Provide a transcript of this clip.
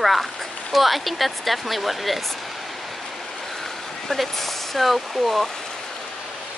Rock. Well, I think that's definitely what it is. But it's so cool.